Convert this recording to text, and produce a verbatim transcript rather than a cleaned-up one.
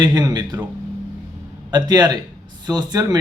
હિન્દ મિત્રો, અત્યારે સોશિયલ.